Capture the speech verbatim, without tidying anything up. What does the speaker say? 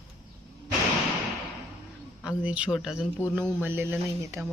अगदी छोटा, अजून पूर्ण उमललेलं नाही आहे, त्यामुळे.